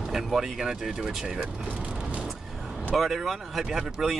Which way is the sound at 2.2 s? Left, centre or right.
Centre.